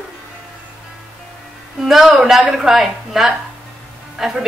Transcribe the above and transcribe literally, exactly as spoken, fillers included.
No, not gonna cry. Not. I forbid.